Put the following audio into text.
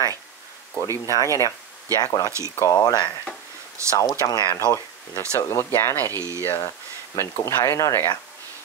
Của Dreame Thái nha anh em. Giá của nó chỉ có là 600.000 thôi. Thì thực sự cái mức giá này thì mình cũng thấy nó rẻ.